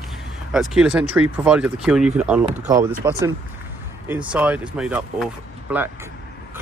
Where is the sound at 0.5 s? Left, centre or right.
Centre.